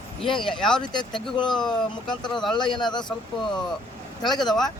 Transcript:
ಯಾವ ರೀತಿ ತಗ್ಗುಗಳ ಮುಖಾಂತರ ಹಳ್ಳ ಏನದ ಸ್ವಲ್ಪ ತೆಳಗದವ.